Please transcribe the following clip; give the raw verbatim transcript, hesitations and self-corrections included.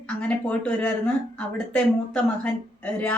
അങ്ങനെ പോയിട്ട് വരുമായിരുന്നു. അവിടുത്തെ മൂത്ത മകൻ.